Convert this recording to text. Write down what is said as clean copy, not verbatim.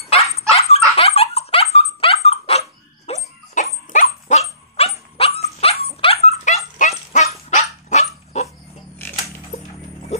(no speech)